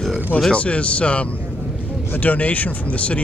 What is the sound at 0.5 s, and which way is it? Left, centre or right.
Speech, left.